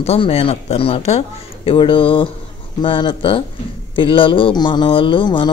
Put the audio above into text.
మేనత్త అనమాట. ఇప్పుడు మేనత్త పిల్లలు, మనవళ్ళు.